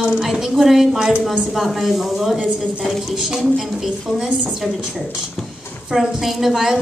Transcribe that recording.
I think what I admire the most about my Lolo is his dedication and faithfulness to serve the church. From playing the violin.